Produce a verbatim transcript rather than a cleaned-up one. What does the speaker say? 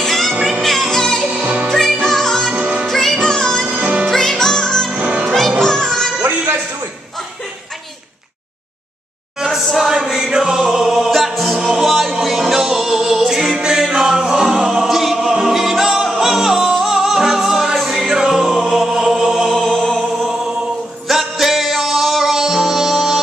And Renee, dream on, dream on, dream on, dream on. What are you guys doing? Uh, I mean. That's why we know. That's why we know. Deep in our hearts. Deep in our hearts. That's why we know that they are all.